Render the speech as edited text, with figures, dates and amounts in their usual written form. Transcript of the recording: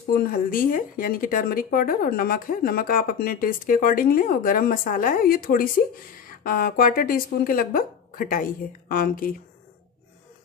Spoon हल्दी है यानी कि टर्मरिक पाउडर, और नमक है। नमक आप अपने टेस्ट के अकॉर्डिंग लें, और गरम मसाला है। ये थोड़ी सी क्वार्टर टी स्पून के लगभग खटाई है आम की।